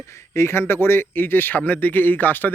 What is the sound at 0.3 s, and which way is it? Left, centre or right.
Speech, left.